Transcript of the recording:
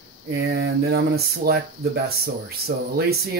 And then I'm going to select the best source. So Elysium.